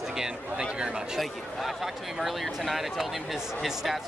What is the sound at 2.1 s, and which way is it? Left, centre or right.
A man's voice, centre.